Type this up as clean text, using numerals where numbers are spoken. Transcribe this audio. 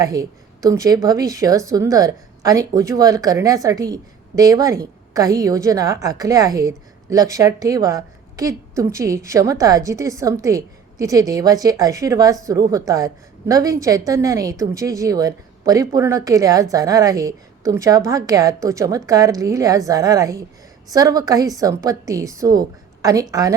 आहे. तुमचे भविष्य सुंदर आणि उज्ज्वल करण्यासाठी देवाने काही योजना आखल्या आहेत. लक्षात ठेवा की तुमची क्षमता जिथे संपते तिथे देवाचे आशीर्वाद सुरू होतात. नवीन चैतन्याने तुमचे जीवन परिपूर्ण केल्या जाणार आहे. तुमच्या भाग्यात तो चमत्कार लिहिल्या जाणार आहे. सर्व काही संपत्ती, सुख आणि आनंद.